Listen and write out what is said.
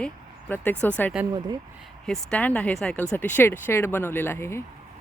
प्रत्येक सोसायट्यांमध्ये हे स्टँड आहे सायकलसाठी, शेड बनवलेलं आहे हे.